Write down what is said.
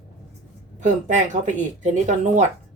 เพิ่มแป้งเข้าไปอีก ทีนี้ก็นวด